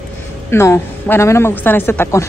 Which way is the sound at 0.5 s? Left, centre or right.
Centre.